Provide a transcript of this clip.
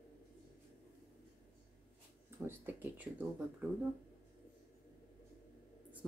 Ось таке чудове блюдо.